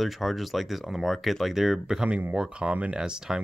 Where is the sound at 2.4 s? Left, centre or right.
Right.